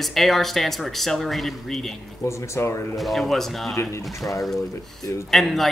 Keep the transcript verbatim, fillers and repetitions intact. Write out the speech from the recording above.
A R stands for accelerated reading. Wasn't accelerated at all. It was not. You didn't need to try really, but it was. And like.